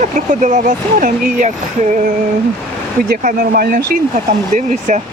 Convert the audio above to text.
Я проходила базаром і, як будь-яка нормальна жінка, там дивлюся.